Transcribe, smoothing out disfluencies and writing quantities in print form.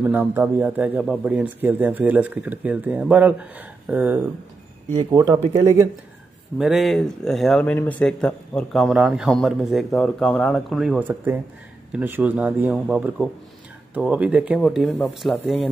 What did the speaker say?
में नामता भी आता है जब आप बड़ी इनिंग्स खेलते हैं, फेयरलेस क्रिकेट खेलते हैं। बहरहाल ये एक और टॉपिक है, लेकिन मेरे ख्याल में इनमें से एक था और कामरान या उमर में से एक था, और कामरान अकमल भी हो सकते हैं जिन्होंने शूज़ ना दिए हों बाबर को। तो अभी देखें वो टीम में वापस लाते हैं या।